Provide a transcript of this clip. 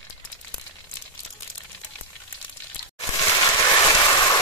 (no speech)